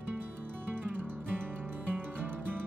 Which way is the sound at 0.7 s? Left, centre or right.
Right.